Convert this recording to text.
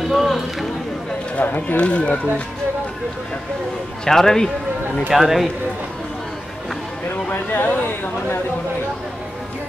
शाह रवि, शाह रवि। तेरे मोबाइल से आया अमरनाथ दी फोटो।